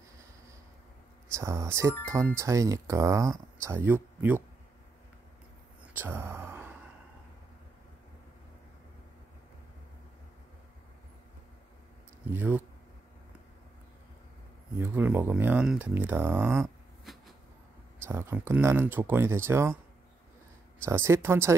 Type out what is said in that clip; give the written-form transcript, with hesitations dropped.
자, 세 턴 차이니까, 자, 6, 6, 자, 6, 6을 먹으면 됩니다. 자, 그럼 끝나는 조건이 되죠. 자, 세 턴 차이.